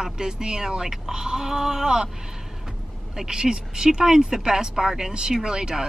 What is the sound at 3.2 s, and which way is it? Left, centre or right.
Speech, right.